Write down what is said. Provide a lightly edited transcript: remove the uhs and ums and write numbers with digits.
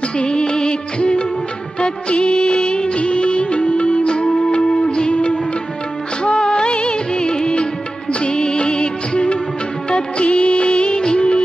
देख अकेली मोहे, हाय रे देख अकेली।